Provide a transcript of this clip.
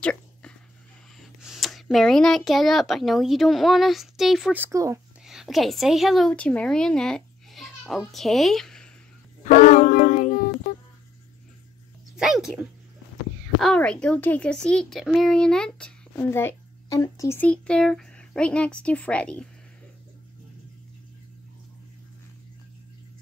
Marionette, get up. I know you don't want to stay for school. Okay, say hello to Marionette. Okay. Hi. Thank you. All right, go take a seat, Marionette, in the empty seat there, right next to Freddy.